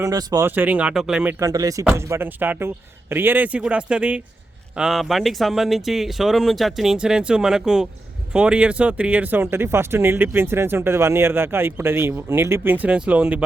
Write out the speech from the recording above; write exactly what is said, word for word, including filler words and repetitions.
Windows, power steering, auto climate control A C, push button start, rear A C కూడా వస్తుంది. బండికి సంబంధించి showroom నుంచి వచ్చిన ఇన్సూరెన్స్ మనకు four years, three years ఉంటుంది. ఫస్ట్ నిల్ డిప్ ఇన్సూరెన్స్ ఉంటుంది వన్ ఇయర్ దాకా. ఇప్పుడు అది నిల్ డిప్ ఇన్సూరెన్స్లో ఉంది.